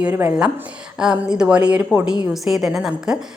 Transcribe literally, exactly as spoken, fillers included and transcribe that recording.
ഈ ഒരു വെള്ളം ഇതുപോലെ ഈ ഒരു പൊടി യൂസ് ചെയ്ത് തന്നെ നമുക്ക്.